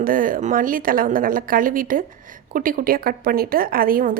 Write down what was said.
மல்லித்தழை வந்து நல்லா கழுவிட்டு குட்டி குட்டியாக கட் பண்ணிவிட்டு அதையும் வந்து.